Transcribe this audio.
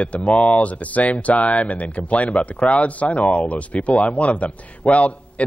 At the malls at the same time and then complain about the crowds. I know all those people. I'm one of them. Well,